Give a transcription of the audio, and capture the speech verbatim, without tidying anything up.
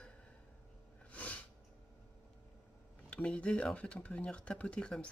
Mais l'idée, en fait, on peut venir tapoter comme ça.